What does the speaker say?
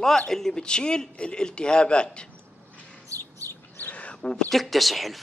الله اللي بتشيل الالتهابات وبتكتسح.